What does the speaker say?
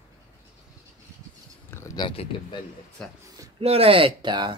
Guardate che bellezza. Loretta!